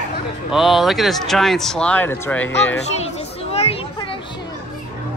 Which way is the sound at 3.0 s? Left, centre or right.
Centre.